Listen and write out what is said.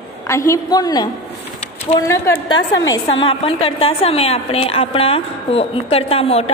અહીં પૂર્ણ કરતા સમય, સમાપન કરતા સમયે આપણે આપણા કરતાં મોટા.